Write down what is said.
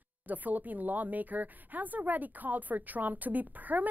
The Philippine lawmaker has already called for Trump to be permanently.